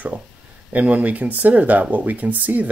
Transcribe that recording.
And when we consider that, what we can see